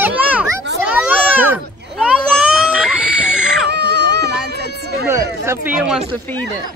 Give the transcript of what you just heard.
Look, Sophia wants to feed it.